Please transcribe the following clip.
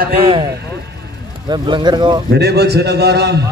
Dan blenger kok. Gede Bojonegoro.